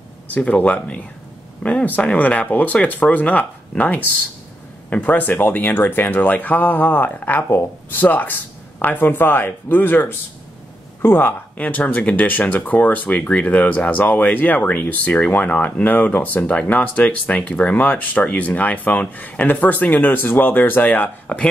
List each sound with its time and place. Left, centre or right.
0.3 s a man's voice: left
11.5 s speech: left
21.3 s speech: centre